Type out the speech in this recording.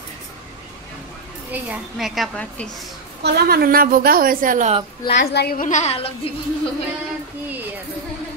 এইয়া makeup artist. কলা মানুহ না, বগা হৈ আছে, অলপ লাজ লাগিব না, অলপ দিব। কি আৰু।